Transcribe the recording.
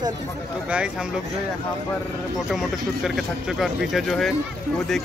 तो गाइस हम लोग जो है यहाँ पर फोटो मोटो शूट करके थक चुके हैं और पीछे जो है वो देखिए।